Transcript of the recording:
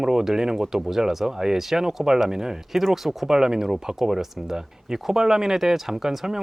늘리는 것도 모자라서 아예 시아노코발라민을 히드록소코발라민으로 바꿔버렸습니다. 이 코발라민에 대해 잠깐 설명.